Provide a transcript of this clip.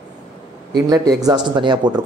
Inlet எக்ஸாஸ்ட்டும் தனியாக போட்டிருக்கோம்.